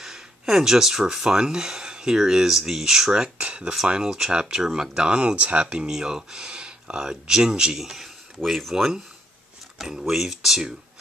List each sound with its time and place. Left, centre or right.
0.0 s speech: centre
3.1 s speech: right; by 8.9 s centre
9.9 s speech: centre